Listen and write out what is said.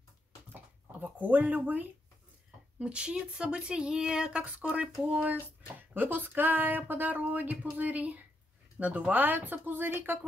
Вакуоль любви. Мчится бытие, как скорый поезд, выпуская по дороге пузыри. Надуваются пузыри, как